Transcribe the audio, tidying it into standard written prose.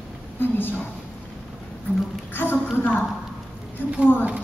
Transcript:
何でしょう、家族が不幸。